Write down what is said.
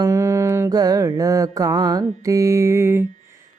ಮಂಗಳಕಾಂತಿ.